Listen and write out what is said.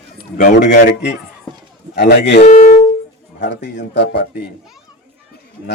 గౌడ్ గారికి, అలాగే భారతీయ జనతా పార్టీ.